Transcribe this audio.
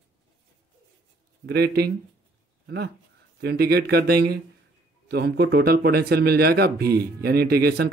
Grating, है ना। तो इंटीग्रेट कर देंगे तो हमको टोटल पोटेंशियल मिल जाएगा V, यानी इंटीग्रेशन।